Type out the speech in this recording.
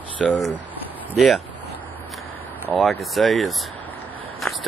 So, yeah. All I can say is